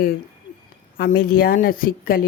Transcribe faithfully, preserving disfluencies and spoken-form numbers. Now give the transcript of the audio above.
அமைதியான சிக்கலில்.